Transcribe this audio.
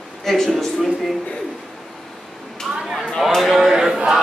Exodus 20. Honor your